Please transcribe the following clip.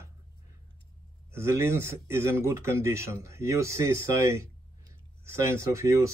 The lens is in good condition. You see signs of use.